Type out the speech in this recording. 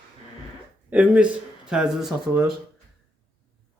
Evimiz təcili satılır.